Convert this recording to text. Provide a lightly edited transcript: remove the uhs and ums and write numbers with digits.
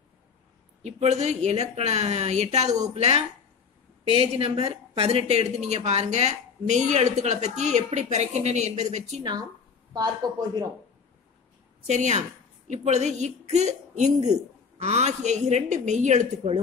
இப்பொழுது இலக்கண 8வது வகுப்புல பேஜ் நம்பர் 18 எடுத்து நீங்க பாருங்க. மெய் எழுத்துக்களை பத்தி எப்படி பிறக்கின்றன என்பது பற்றி நாம் பார்க்க போகிறோம். சரியா? இப்பொழுது இக்கு இங்கு ஆகிய இரண்டு மெய் எழுத்துக்களும்.